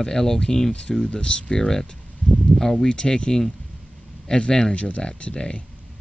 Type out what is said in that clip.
Elohim through the Spirit. Are we taking advantage of that today?